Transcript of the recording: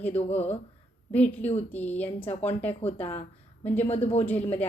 हे दोघं भेटली होती, यांचा कॉन्टॅक्ट होता. म्हणजे मधुभाऊ जेलमध्ये.